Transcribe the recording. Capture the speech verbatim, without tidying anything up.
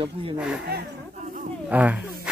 À.